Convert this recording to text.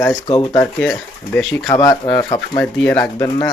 Guys, কবুতরকে বেশি খাবার সবসময় দিয়ে রাখবেন না।